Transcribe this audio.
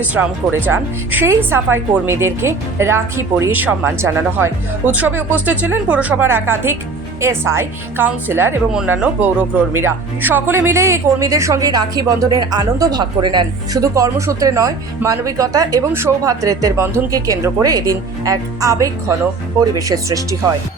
পরিশ্রম করে যান, সেই সাফাই কর্মীদেরকে রাখি পরিয়ে সম্মান জানানো হয়। উৎসবে উপস্থিত ছিলেন পৌরসভার একাধিক এসআই, কাউন্সিলর এবং অন্যান্য পৌরকর্মীরা। সকলে মিলে এই কর্মীদের সঙ্গে রাখি বন্ধনের আনন্দ ভাগ করে নেন। শুধু কর্মসূত্রে নয়, মানবিকতা এবং সৌভ্রাতৃত্বের বন্ধনকে কেন্দ্র করে এদিন এক আবেগঘন পরিবেশের সৃষ্টি হয়।